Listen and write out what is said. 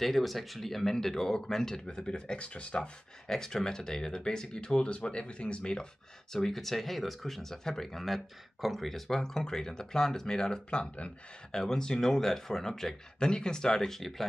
Data was actually amended or augmented with a bit of extra stuff, extra metadata that basically told us what everything is made of. So we could say, hey, those cushions are fabric, and that concrete is, well, concrete, and the plant is made out of plant. And once you know that for an object, then you can start actually applying.